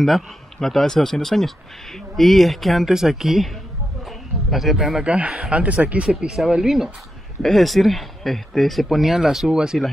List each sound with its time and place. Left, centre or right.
0.0 s speech: centre
4.5 s speech: centre
5.0 s speech: centre
6.0 s speech: centre